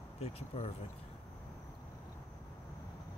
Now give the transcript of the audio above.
Picture perfect.